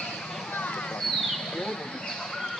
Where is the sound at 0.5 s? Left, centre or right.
Left.